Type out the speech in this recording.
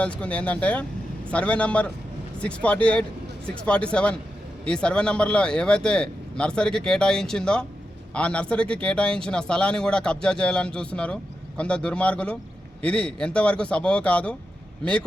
తెలుసుకుంది ఏంటంటే survey number 648, 647 ఈ సర్వే నెంబర్లో ఏవైతే నర్సరీకి కేటాయించిందో ఆ నర్సరీకి కేటాయించిన స్థలాన్ని కూడా కబ్జా చేయాలని చూస్తున్నారు కొందరు దుర్మార్గులు. ఇది ఎంతవరకు సబబు కాదు. మీకు.